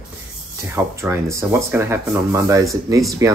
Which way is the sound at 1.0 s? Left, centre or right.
Centre.